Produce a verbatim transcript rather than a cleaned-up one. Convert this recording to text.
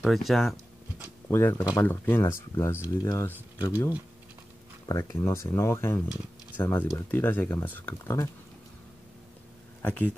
Pero ya voy a grabarlos bien las, las videos review para que no se enojen y sean más divertidas y haya más suscriptores. Aquí.